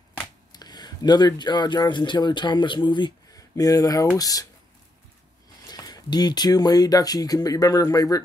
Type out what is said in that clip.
Another Jonathan Taylor Thomas movie, Man of the House. D2, my actually, you can remember my